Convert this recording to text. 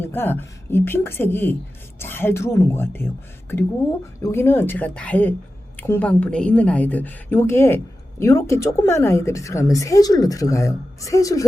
보니까 이 핑크색이 잘 들어오는 것 같아요. 그리고 여기는 제가 달 공방분에 있는 아이들, 요게 요렇게 조그만 아이들이 들어가면 세 줄로 들어가요. 세 줄로.